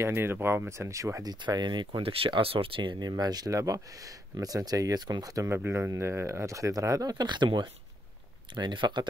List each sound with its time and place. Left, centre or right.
0.0 s speech: right
1.2 s speech: right
3.1 s speech: right
5.7 s speech: right
8.5 s speech: right